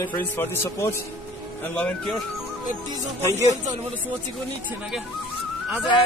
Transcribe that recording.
Friends, for the support and love and care. Thank you. मैले सोचेको नि थिएन क्या आज।